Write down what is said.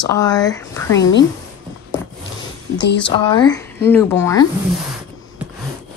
Are preemie. These are newborn.